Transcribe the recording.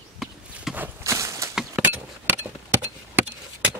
(no speech)